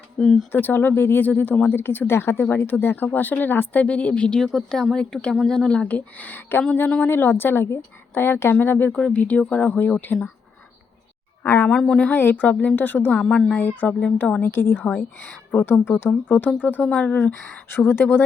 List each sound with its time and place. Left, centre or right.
0.2 s speech: centre
0.5 s a woman's voice: left
8.9 s a woman's voice: centre
10.1 s speech: centre
11.4 s a woman's voice: left
11.7 s speech: centre
12.1 s a woman's voice: left
13.1 s speech: centre
13.6 s a woman's voice: left
14.4 s speech: left
16.9 s speech: centre
17.2 s speech: left